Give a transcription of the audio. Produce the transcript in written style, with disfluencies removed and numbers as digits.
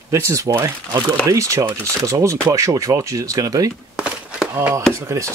This is why I've got these chargers, because I wasn't quite sure which voltage it's going to be. Oh, look at this,